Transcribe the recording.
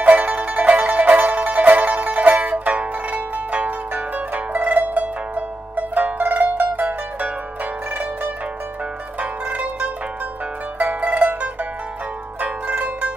(no speech)